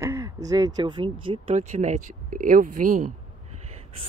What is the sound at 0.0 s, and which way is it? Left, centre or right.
Speech, centre.